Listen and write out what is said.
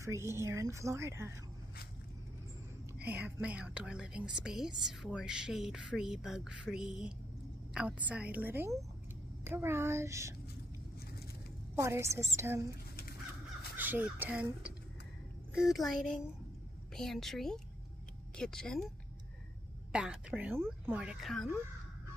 Free here in Florida. I have my outdoor living space for shade-free, bug-free outside living, garage, water system, shade tent, mood lighting, pantry, kitchen, bathroom, more to come.